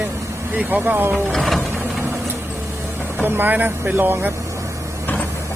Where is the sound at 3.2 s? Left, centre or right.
Right.